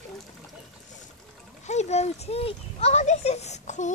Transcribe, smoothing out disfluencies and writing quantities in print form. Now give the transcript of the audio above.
Hey, Boaty. Oh, this is cool.